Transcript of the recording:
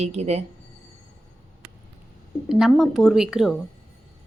ಹೀಗಿದೆ. ನಮ್ಮ ಪೂರ್ವಿಕರು.